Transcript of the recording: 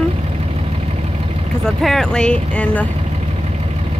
Because apparently in